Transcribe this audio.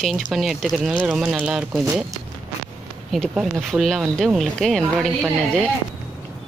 Change பண்ணி எடுத்துக்கிறதுனால ரொம்ப நல்லாயிருக்கும் இது. இது பாருங்கள், ஃபுல்லாக வந்து உங்களுக்கு எம்ப்ராய்டிங் பண்ணது.